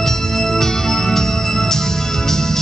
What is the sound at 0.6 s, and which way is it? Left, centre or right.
Organ, centre.